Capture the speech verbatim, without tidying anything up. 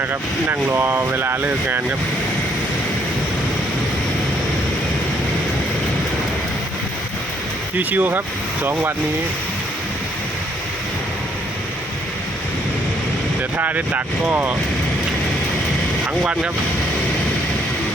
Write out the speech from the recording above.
ครับนั่งรอเวลาเลิกงานครับ ชิวๆครับสองวันนี้ แต่ถ้าได้ตักก็ ทั้งวันครับ